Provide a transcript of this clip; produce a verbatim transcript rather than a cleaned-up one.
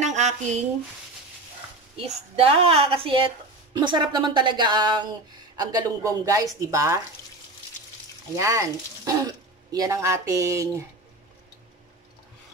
Ang aking isda. Kasi et, masarap naman talaga ang, ang galunggong, guys, di ba? Ayan. Yan ang ating